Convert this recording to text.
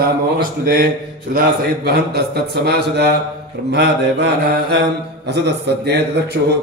अश्नुते श्रुता सहिद्वहन्तस्तत्समासुदा ब्रह्मा देवानाम् असदः सद्ये तदक्षुः।